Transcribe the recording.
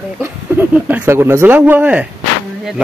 अक्सा को नजला हुआ है।